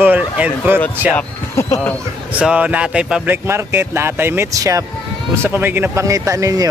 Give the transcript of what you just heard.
And fruit shop. Oh. So natay public market, natay meat shop. Usa pa may ginapangita ninyo.